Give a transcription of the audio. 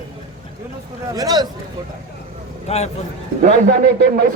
Rajdhani team.